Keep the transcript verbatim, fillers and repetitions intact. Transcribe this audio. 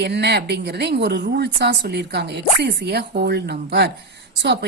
என்ன அப்படிங்கறது இங்க ஒரு ரூல்ஸா சொல்லியிருக்காங்க. X is a whole number. So அப்ப.